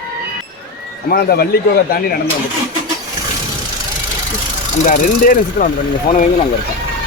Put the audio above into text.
அம்மா, அந்த வள்ளிக்கோகை தாண்டி நடந்து வந்துட்டோம். அந்த 2 நிமிஷத்தில் வந்துடும். நீங்கள் ஃபோனை வாங்கி நாங்கள் இருக்கோம்.